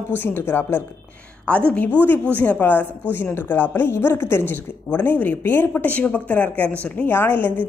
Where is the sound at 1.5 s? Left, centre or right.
Centre.